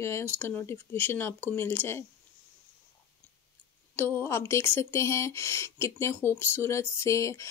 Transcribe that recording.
है उसका नोटिफिकेशन आपको मिल जाए। तो आप देख सकते हैं कितने खूबसूरत से।